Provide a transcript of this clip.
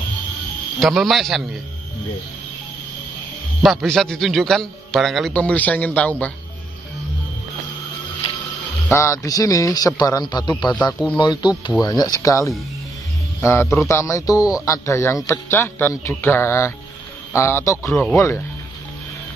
Damel maesan nggih. Nggih. Mbah, bisa ditunjukkan, barangkali pemirsa ingin tahu, Mbah. Nah, di sini sebaran batu bata kuno itu banyak sekali. Nah, terutama itu ada yang pecah dan juga atau growol ya.